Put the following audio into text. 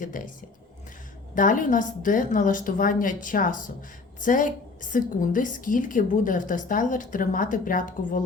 10. Далі у нас йде налаштування часу. Це секунди, скільки буде автостайлер тримати прядку волосся.